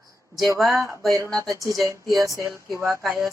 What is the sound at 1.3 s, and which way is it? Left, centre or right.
A woman's voice, right.